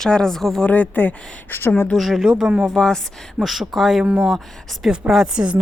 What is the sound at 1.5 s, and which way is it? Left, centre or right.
Speech, left.